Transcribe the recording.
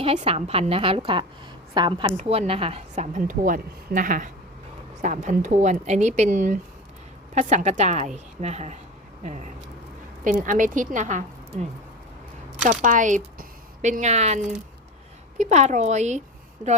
ให้3,000นะคะ ลูกค้า3,000ถ้วนนะคะ3,000ถ้วนนะคะ3,000ถ้วน อันนี้เป็น พระสังกระจายนะคะ เป็น amethyst นะคะ ต่อไป เป็นงาน พี่ปาร้อย